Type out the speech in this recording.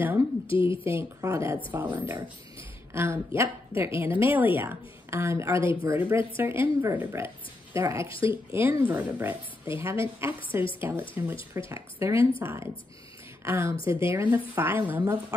Do you think crawdads fall under? Yep, they're Animalia. Are they vertebrates or invertebrates? They're actually invertebrates. They have an exoskeleton which protects their insides. So they're in the phylum of